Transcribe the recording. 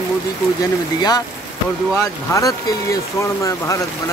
मोदी को जन्म दिया और जो आज भारत के लिए स्वर्णमय भारत बना।